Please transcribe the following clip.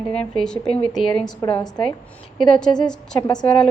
Free shipping with earrings కూడా వస్తాయి. ఇది వచ్చేసి చెంపస్వరాలు.